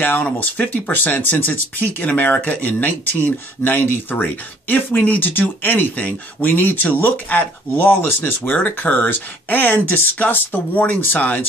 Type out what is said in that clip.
Down almost 50% since its peak in America in 1993. If we need to do anything, we need to look at lawlessness where it occurs and discuss the warning signs.